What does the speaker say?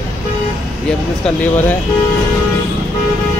ये अभी इसका लीवर है।